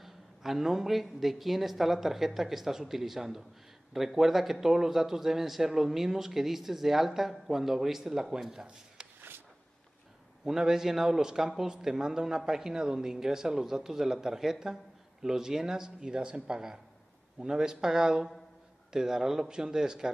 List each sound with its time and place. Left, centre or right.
0.0 s a man's voice: centre
10.4 s speech: centre